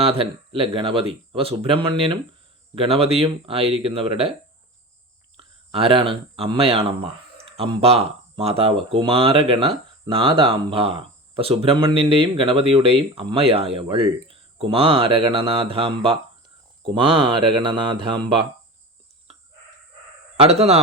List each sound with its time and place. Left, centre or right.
0.0 s speech: right
5.4 s speech: right
20.3 s speech: right